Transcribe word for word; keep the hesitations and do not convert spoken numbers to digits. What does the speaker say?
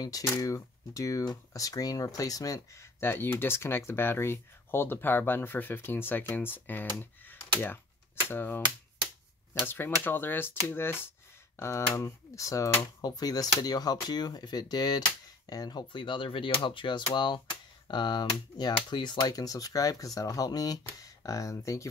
To do a screen replacement, that you disconnect the battery, hold the power button for fifteen seconds, and yeah, so that's pretty much all there is to this. Um, so hopefully this video helped you. If it did, and hopefully the other video helped you as well. Um, yeah, please like and subscribe because that'll help me, and thank you.